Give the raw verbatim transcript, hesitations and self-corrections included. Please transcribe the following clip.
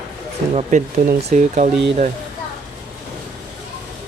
ซึ่งว่าเป็นตัวหนังสือเกาหลีเลย